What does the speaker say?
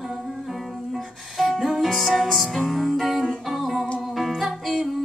No use in spending all that.